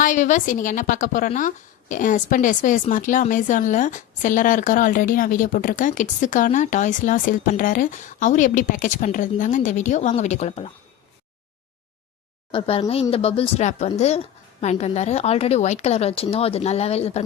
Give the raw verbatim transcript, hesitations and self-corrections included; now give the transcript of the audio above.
Hi viewers, இன்றைக்கி என்ன பார்க்க போகிறோன்னா, என் ஹஸ்பண்ட் எஸ்ஒஎஸ் மார்ட்டில் அமேசானில் செல்லராக இருக்கார். ஆல்ரெடி நான் வீடியோ போட்டிருக்கேன். கிட்ஸுக்கான டாய்ஸ்லாம் சேல் பண்ணுறாரு. அவர் எப்படி பேக்கேஜ் பண்ணுறது தாங்க இந்த வீடியோ. வாங்க வீடியோக்குள்ள போகலாம். அவர் பாருங்கள், இந்த பபுள்ஸ் ரேப் வந்து வாங்கிட்டு வந்தார். Already white colour வச்சுருந்தோம், அது நல்லாவே இல்லை. பாருங்க.